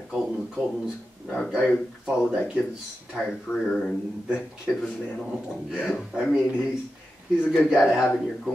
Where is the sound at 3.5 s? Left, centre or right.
Centre.